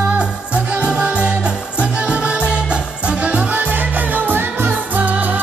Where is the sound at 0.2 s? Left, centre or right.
Right.